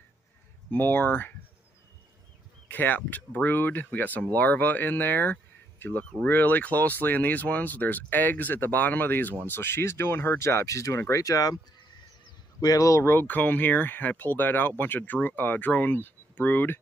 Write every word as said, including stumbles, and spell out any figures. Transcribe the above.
More capped brood. We got some larvae in there. If you look really closely in these ones, there's eggs at the bottom of these ones. So she's doing her job. She's doing a great job. We had a little rogue comb here. I pulled that out, a bunch of dro- uh, drone brood.